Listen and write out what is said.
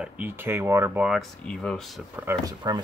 EK Waterblocks, Evo Supremacy.